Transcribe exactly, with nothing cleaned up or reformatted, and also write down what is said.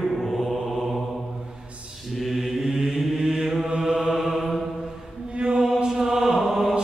我喜乐，忧伤。